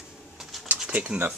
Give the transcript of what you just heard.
Taking the